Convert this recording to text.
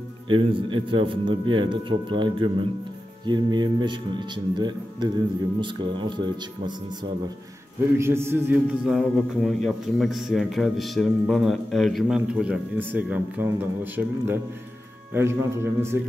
Evinizin etrafında bir yerde toprağa gömün. 20-25 gün içinde dediğiniz gibi muskaların ortaya çıkmasını sağlar. Ve ücretsiz yıldızname bakımı yaptırmak isteyen kardeşlerim bana Ercüment Hocam Instagram kanalından ulaşabilirler. Ercüment Hocam Instagram.